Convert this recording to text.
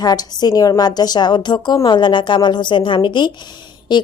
Senior মাদ্রাসা অধ্যক্ষ মাওলানা Kamal Hossain Hamidi.